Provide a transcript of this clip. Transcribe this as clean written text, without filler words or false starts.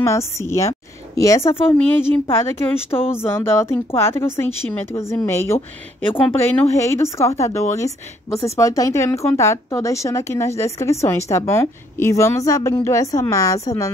Macia. E essa forminha de empada que eu estou usando, ela tem 4,5 centímetros. Eu comprei no Rei dos Cortadores. Vocês podem estar entrando em contato, tô deixando aqui nas descrições, tá bom? E vamos abrindo essa massa na